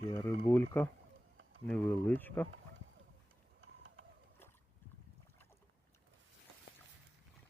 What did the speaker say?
Є рибулька, невеличка.